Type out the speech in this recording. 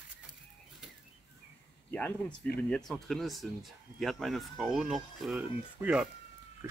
Die anderen Zwiebeln, die jetzt noch drin sind, die hat meine Frau noch im Frühjahr.